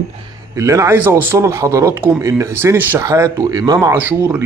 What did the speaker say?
اللي أنا عايز أوصله لحضراتكم ان حسين الشحات وامام عاشور.